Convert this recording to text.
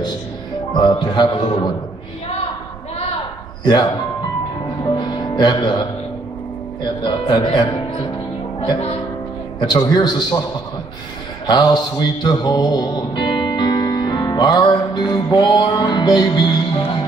To have a little one. Yeah. And so here's the song. How sweet to hold our newborn baby.